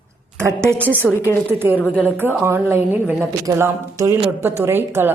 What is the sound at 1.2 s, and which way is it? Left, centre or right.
Speech, left.